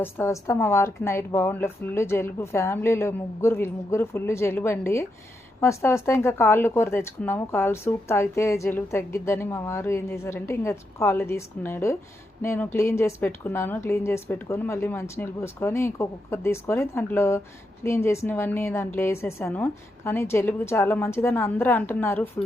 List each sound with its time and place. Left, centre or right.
0.0 s speech: centre